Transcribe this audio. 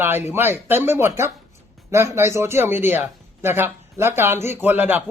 ายหรือไม่เต็มไปหมดครับ นะในโซเชียลมีเดียนะครับและการที่คนระดับ